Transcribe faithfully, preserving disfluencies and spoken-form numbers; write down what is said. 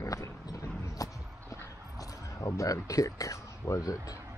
How bad a kick was it?